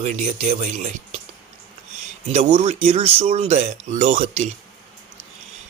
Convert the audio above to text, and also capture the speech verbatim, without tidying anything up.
வேண்டிய தேவையில்லை. இந்த உருள் இருள் சூழ்ந்த லோகத்தில்.